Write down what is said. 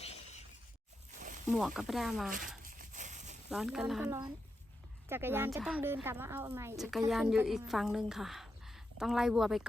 หมวกก็ไม่ได้เอามา ร้อนก็ร้อน จักรยานก็ต้องเดินกลับมาเอาใหม่ จักรยานอยู่อีกฝั่งหนึ่งค่ะ ต้องไล่วัวไปก่อน